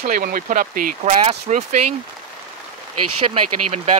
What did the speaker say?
Actually, when we put up the grass roofing, it should make an even better.